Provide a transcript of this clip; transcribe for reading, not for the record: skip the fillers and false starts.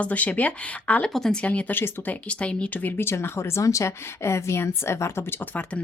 Do siebie, ale potencjalnie też jest tutaj jakiś tajemniczy wielbiciel na horyzoncie, więc warto być otwartym.